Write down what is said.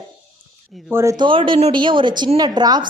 ஒரு தோடுனுடைய ஒரு சின்ன டிராப்ஸ்.